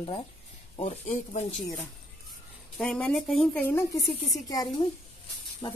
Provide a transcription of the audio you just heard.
रहा है और एक बंच ये रहा। कहीं मैंने कहीं कहीं ना किसी किसी क्यारी में।